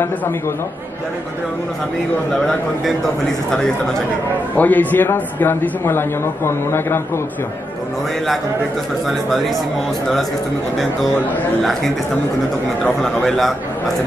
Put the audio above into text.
Grandes amigos, ¿no? Ya me encontré con algunos amigos, la verdad contento, feliz de estar ahí esta noche aquí. Oye, y cierras grandísimo el año, ¿no? Con una gran producción. Con novela, con proyectos personales padrísimos, la verdad es que estoy muy contento, la gente está muy contenta con mi trabajo en la novela. Hace